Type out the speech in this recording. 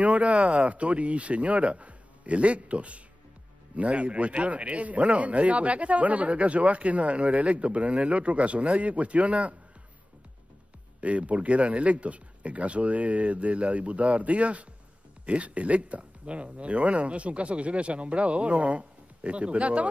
Señora Astori y señora, electos. Nadie cuestiona. Bueno, nadie pero acá estamos bueno, pero el caso de Vázquez no era electo, pero en el otro caso nadie cuestiona porque eran electos. El caso de la diputada Artigas es electa. Bueno, no es un caso que yo le haya nombrado ahora. No, pero